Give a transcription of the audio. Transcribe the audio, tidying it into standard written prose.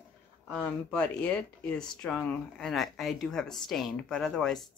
But it is strung, and I do have it stained, but otherwise